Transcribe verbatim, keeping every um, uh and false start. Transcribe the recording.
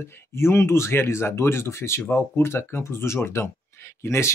E um dos realizadores do Festival Curta Campos do Jordão, que neste